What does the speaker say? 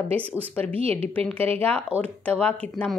Base उस पर भी ये डिपेंड करेगा और तवा कितना।